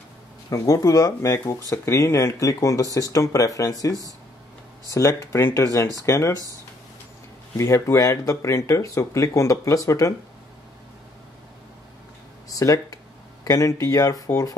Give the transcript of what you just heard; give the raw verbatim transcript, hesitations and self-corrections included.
Now go to the MacBook screen and click on the system preferences. Select printers and scanners. We have to add the printer, so click on the plus button. Select Canon T R four.